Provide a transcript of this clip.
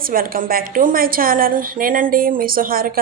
Welcome back to my channel. నేనండి మీ సుహారిక.